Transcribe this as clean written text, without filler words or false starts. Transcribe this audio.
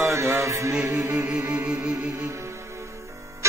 Of me.